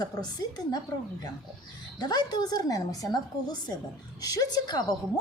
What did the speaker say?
Запросити на прогулянку. Давайте озирнемося навколо себе. Що цікавого